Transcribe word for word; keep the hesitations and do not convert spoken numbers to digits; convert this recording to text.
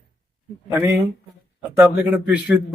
आणि आता आपल्याकडे पिशवीत.